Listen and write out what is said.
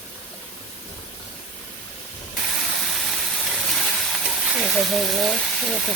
এটা হয়ে।